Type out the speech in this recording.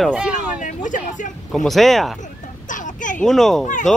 Mucha emoción. Como sea. 1, 2.